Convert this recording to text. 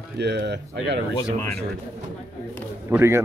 Yeah, I got to It wasn't mine. What are you getting?